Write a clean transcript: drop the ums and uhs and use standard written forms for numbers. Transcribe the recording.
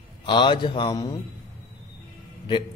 आज हम।